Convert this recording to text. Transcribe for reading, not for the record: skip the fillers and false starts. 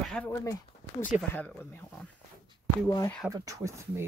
I have it with me? Let me see if I have it with me. Hold on. Do I have it with me?